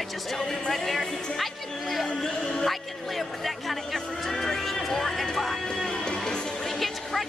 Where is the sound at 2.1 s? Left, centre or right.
Centre.